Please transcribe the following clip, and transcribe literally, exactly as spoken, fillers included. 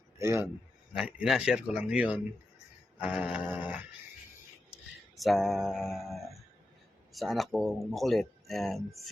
Ayun, na- ina-share ko lang yun ah, sa sa anak kong makulit. Ayan.